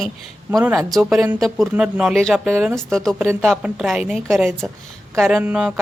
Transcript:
म्हणून जोपर्यंत पूर्ण नॉलेज आपल्याला नसतं तोपर्यंत आपण ट्राय नाही करायचं, कारण.